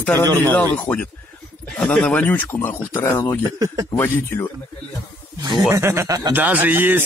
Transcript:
Стороны, видал, выходит. Она на вонючку, нахуй, вторая на ноги водителю. Вот. Даже есть.